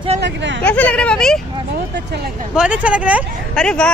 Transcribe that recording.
अच्छा लग रहा है। कैसे लग रहा है भाभी? बहुत अच्छा लग रहा है। बहुत अच्छा लग रहा है। अरे वाह।